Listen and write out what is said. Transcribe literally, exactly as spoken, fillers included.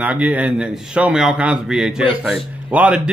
I get and he showed me all kinds of V H S Which, tape. A lot of.